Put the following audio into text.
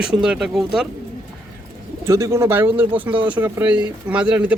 সুন্দর একটা কবুতর। যদি কোনো ভাই বন্ধুর পছন্দ হয় দর্শক, আপনারা এই মাদিরা নিতে।